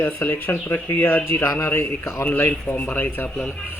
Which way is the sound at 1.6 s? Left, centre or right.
Left.